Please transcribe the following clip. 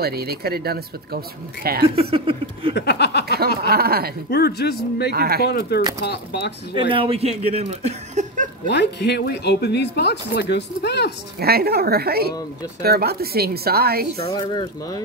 They could have done this with Ghosts from the Past. Come on. We were just making fun of their boxes. And now we can't get in. Why can't we open these boxes like Ghosts of the Past? I know, right? They're about the same size. Starlight Rare is mine.